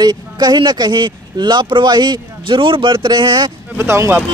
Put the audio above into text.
कहीं ना कहीं लापरवाही जरूर बरत रहे हैं। मैं बताऊंगा आपको।